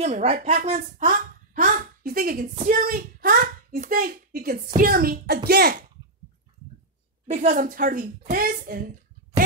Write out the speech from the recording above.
Me, right, Pac-Mans? Huh? Huh? You think you can scare me? Huh? You think you can scare me again? Because I'm tired of being pissed and